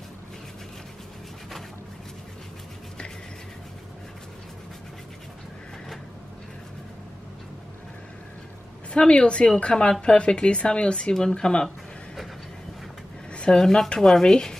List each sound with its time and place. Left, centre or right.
8.9 s speech: left
13.3 s a sound: left
13.6 s speech: centre